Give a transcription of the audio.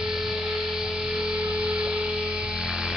(no speech)